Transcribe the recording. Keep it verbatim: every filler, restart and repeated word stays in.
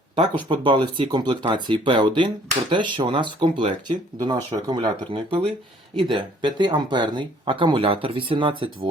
Також подбали в цій комплектації П один про те, що у нас в комплекті до нашої акумуляторної пили іде п'ятиамперний акумулятор вісімнадцять вольт.